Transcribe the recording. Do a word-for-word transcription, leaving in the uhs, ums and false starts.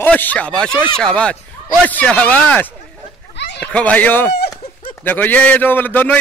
ओ शाबाश, ओ शाबाश, ओ शाबाश। देखो भाइयों, देखो ये ये जो दोनों।